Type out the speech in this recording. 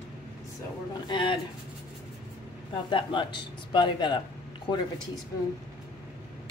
So we're going to add about that much. It's about a quarter of a teaspoon.